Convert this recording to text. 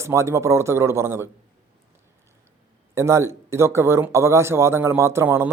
മാധ്യമപ്രവർത്തകരോട് പറഞ്ഞത്. എന്നാൽ ഇതൊക്കെ വെറും അവകാശവാദങ്ങൾ മാത്രമാണെന്ന്.